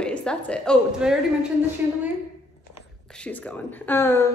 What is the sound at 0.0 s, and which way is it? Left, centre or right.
A woman's voice, centre.